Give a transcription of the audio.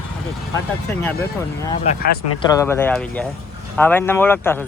ફાટક છે, ત્યાં બેઠો ને આપણા ખાસ મિત્રો તો બધા આવી ગયા છે. આ ભાઈને તમે ઓળખતા છો.